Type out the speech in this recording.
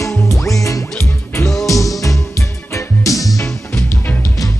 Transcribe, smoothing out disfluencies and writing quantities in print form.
Wind blows.